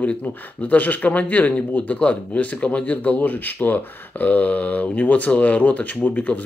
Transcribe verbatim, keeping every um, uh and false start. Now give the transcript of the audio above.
Говорит, ну, ну даже ж командиры не будут докладывать. Если командир доложит, что э, у него целая рота чмобиков.